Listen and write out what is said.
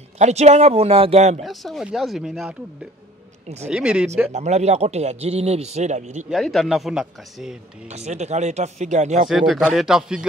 Kale kibanga bw'onaagamba. Essaawa Jasmine atudde. Ayimiridde. Namulabirako teyagirina ebiseera biri. Yali tannafuna kasente. Kasente kaleeta figure ani akuloga. Kasente kaleeta figure.